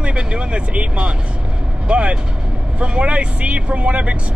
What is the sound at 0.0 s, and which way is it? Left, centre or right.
Speech, right.